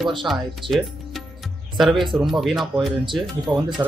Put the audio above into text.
வருஷம் ஆயிடுச்சு. சர்வீஸ் ரொம்ப வீணாக போயிருந்துச்சு. இப்போ வந்து.